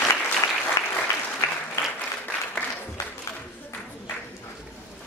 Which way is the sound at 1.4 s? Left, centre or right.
Left.